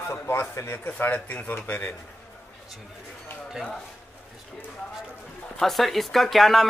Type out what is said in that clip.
105 से लेकर 350 रुपये रेंज। चलिए, thank you. हाँ सर, इसका क्या नाम?